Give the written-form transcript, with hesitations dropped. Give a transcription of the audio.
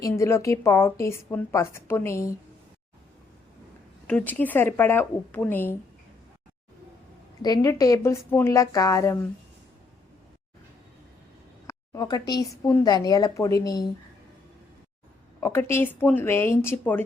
ఇందులోకి పావు tea spoon పసుపుని, రుచికి సరిపడా ఉప్పుని, 2 టేబుల్ స్పూన్ల కారం, 1 టీ స్పూన్ ధనియాల పొడిని, 1 టీ స్పూన్ వేయించి పొడి.